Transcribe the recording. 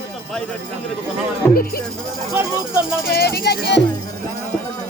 তোর বাইরে ঠ্যাঙ্গের গোছা নামায়। তোর মুখ তোর না। ঠিক আছে।